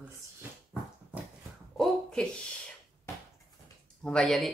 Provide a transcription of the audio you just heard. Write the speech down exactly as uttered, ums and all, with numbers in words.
Ici. Ok. On va y aller.